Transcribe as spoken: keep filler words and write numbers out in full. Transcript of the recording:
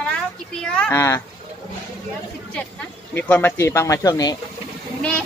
แล้วกี่ปีแล้ว อ่า สิบเจ็ดนะ มีคนมาจีบบ้างมาช่วงนี้ แม่